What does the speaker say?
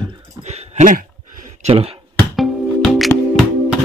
है ना। चलो।